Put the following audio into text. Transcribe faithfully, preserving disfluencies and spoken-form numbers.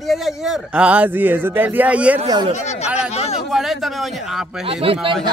Día de ayer. Ah, sí, eso es del día de ayer, diablo. A las doce y cuarenta me bañé. Ah, pues sí, no me bañé.